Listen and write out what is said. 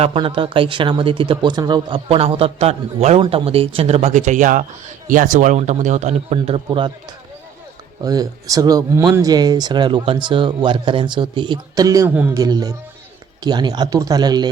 आपण आता काही क्षणामध्ये तिथं पोहोचणार आहोत. आपण आहोत आत्ता वाळवंटामध्ये, चंद्रभागेच्या याच वाळवंटामध्ये आहोत. आणि पंढरपुरात सगळं मन जे आहे सगळ्या लोकांचं, वारकऱ्यांचं, ते एक तल्लीन होऊन गेलेलं आहे की आणि आतुरता लागलेली आहे.